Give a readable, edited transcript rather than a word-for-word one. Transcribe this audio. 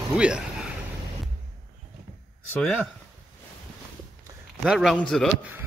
Oh yeah. So yeah, that rounds it up.